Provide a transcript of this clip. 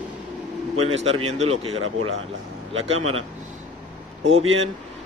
Pueden estar viendo lo que grabó la cámara. O bien